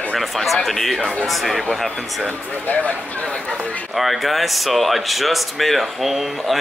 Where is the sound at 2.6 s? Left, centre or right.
Left.